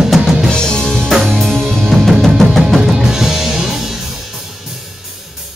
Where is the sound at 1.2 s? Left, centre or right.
Centre.